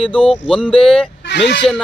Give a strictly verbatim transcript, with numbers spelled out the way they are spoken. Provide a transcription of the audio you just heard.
ಇದು ಒಂದೇ ಮೆನ್ಷನ್.